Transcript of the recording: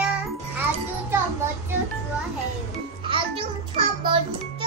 자동차 먼저 좋아해요. 자동차 먼저.